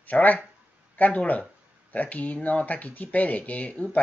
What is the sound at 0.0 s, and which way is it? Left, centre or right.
Speech, left.